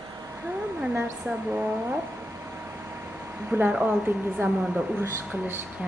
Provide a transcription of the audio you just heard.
Hamma narsa bor. Bular oldingi zamonda urush qilishgan.